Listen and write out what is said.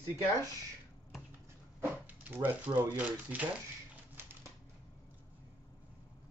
Sekac. Retro Jiri Sekac.